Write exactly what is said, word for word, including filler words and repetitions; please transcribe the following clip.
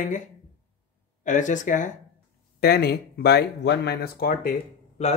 L H S क्या है? Tan A by one minus cot A plus.